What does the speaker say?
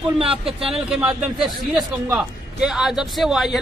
बिल्कुल मैं आपके चैनल के माध्यम से सीरियस कहूंगा कि आज जब से वो आई है।